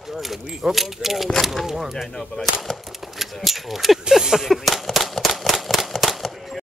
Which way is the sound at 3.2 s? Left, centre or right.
Centre.